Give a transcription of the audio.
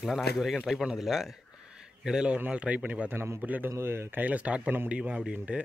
நான் இது வரைக்கும் ட்ரை பண்ணதில்லை. இடையில ஒரு நாள் ட்ரை பண்ணி பார்த்தேன், நம்ம புல்லட் வந்து கையில் ஸ்டார்ட் பண்ண முடியுமா அப்படின்ட்டு.